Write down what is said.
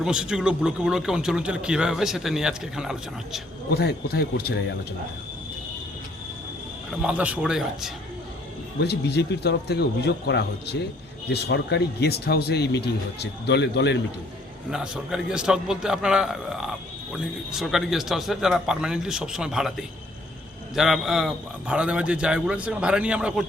কর্মসূচিগুলো ব্লকে ব্লকে, অঞ্চল অঞ্চলে কীভাবে হবে সেটা নিয়ে আজকে এখানে আলোচনা হচ্ছে। কোথায় কোথায় করছেন এই আলোচনাটা? এটা মালদা শহরেই হচ্ছে। বলছি, বিজেপির তরফ থেকে অভিযোগ করা হচ্ছে যে সরকারি গেস্ট হাউসে এই মিটিং হচ্ছে, দলের মিটিং। না, সরকারি গেস্ট হাউস বলতে আপনারা অনেক সরকারি গেস্ট হাউসে যারা পার্মানেন্টলি সবসময় ভাড়া দেয়, যারা ভাড়া দেওয়ার যে জায়গাগুলো আছে সেখানে ভাড়া নিয়ে আমরা করছি।